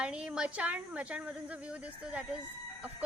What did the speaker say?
आणि मचाणमधून जो व्ह्यू दिसतो, that is.